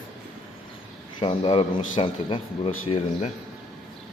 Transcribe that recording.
Şu anda arabamız sentede. Burası yerinde.